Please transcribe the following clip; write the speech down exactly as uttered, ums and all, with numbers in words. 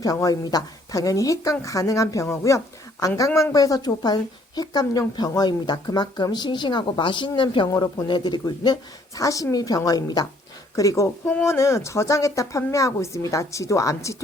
병어입니다. 당연히 횟감 가능한 병어고요. 안강망부에서 조업한 횟감용 병어입니다. 그만큼 싱싱하고 맛있는 병어로 보내드리고 있는 사시미 병어입니다. 그리고 홍어는 저장했다 판매하고 있습니다. 지도 암치.